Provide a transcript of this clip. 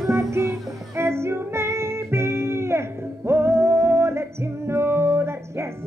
Lucky as you may be, oh, let him know that yes.